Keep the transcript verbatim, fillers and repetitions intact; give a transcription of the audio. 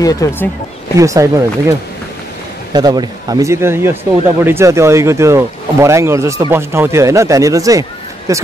Theatre चाहिँ यो साइडमा रहेछ क्या, यतापट्टि। हामी चाहिँ त्यो यसको उतापट्टि चाहिँ त्यो अघिको त्यो भर्याङहरू जस्तो बस्ने ठाउँ थियो होइन, त्यहाँनिर चाहिँ। त्यसको।